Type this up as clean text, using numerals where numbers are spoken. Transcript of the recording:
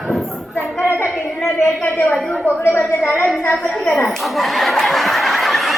शंकराच्या पिंडीला भेट करते, वधू कोकळे बजे झाला, मी जात घरात.